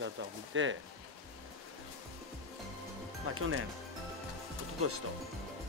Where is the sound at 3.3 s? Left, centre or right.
Right.